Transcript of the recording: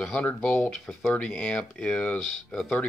100 volts for 30 amp is 30